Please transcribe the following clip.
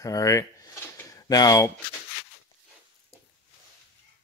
All right. Now,